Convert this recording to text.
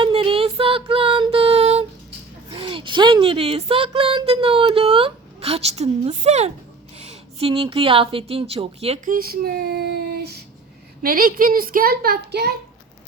Nereye saklandın? Sen nereye saklandın oğlum? Kaçtın mı sen? Senin kıyafetin çok yakışmış. Melek Venüs gel bak gel.